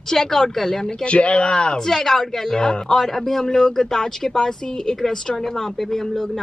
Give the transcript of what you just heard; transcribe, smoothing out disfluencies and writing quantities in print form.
Checkout कर लिया हमने, क्या चेकआउट कर लिया। और अभी हम लोग ताज के पास ही एक रेस्टोरेंट है, वहाँ पे भी हम लोग।